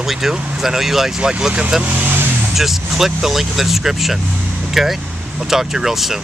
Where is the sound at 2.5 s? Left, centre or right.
Centre.